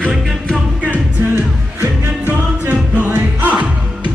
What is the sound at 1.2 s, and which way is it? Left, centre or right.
Music, right.